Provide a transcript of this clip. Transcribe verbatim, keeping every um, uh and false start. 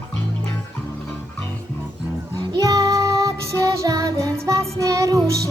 Jak się żaden z was nie ruszy.